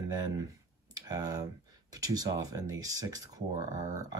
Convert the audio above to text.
And then Kutuzov and the 6th Corps are